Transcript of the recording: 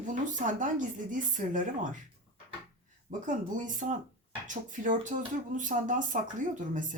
Bunun senden gizlediği sırları var. Bakın bu insan çok flörtözdür, bunu senden saklıyordur mesela.